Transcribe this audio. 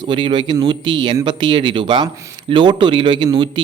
ഒരു കിലോയ്ക്ക് 187 രൂപ. ലോട്ട് ഒരു കിലോയ്ക്ക് 100.